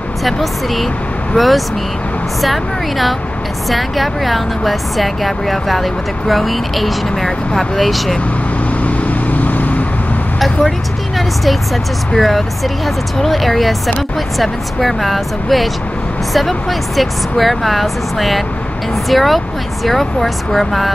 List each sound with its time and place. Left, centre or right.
0.2 s speech: centre
8.8 s vehicle: left
11.1 s speech: centre